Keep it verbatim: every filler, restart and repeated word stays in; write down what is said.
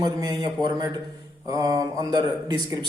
જ મેં અહીંયા ફોર્મેટ અંદર ડિસ્ક્રિપ્શન.